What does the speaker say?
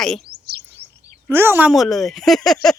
รื้อออกมาหมดเลย